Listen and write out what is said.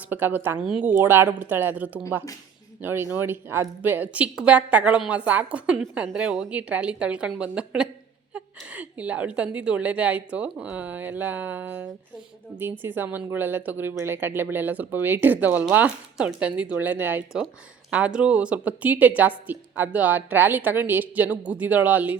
ಮಾಡಿಸ್ಬೇಕಾಗುತ್ತೆ, ಹಂಗೆ ಓಡಾಡ್ಬಿಡ್ತಾಳೆ ಅದ್ರ ತುಂಬ. ನೋಡಿ ನೋಡಿ, ಅದು ಚಿಕ್ಕ ಬ್ಯಾಗ್ ತಗೊಳಮ್ಮ ಸಾಕು ಅಂತಂದರೆ ಹೋಗಿ ಟ್ರಾಲಿ ತಳ್ಕೊಂಡು ಬಂದವಳೆ. ಇಲ್ಲ, ಅವಳು ತಂದಿದ್ದು ಒಳ್ಳೇದೇ ಆಯಿತು. ಎಲ್ಲ ದಿನಸಿ ಸಾಮಾನುಗಳೆಲ್ಲ, ತೊಗರಿಬೇಳೆ, ಕಡಲೆಬೇಳೆ ಎಲ್ಲ ಸ್ವಲ್ಪ ವೇಟ್ ಇರ್ತಾವಲ್ವಾ, ಅವಳು ತಂದಿದ್ದು ಒಳ್ಳೇದೇ ಆಯಿತು. ಆದರೂ ಸ್ವಲ್ಪ ತೀಟೆ ಜಾಸ್ತಿ ಅದು. ಆ ಟ್ರಾಲಿ ತಗೊಂಡು ಎಷ್ಟು ಜನಕ್ಕೆ ಗುದ್ದಿದಾಳೋ ಅಲ್ಲಿ.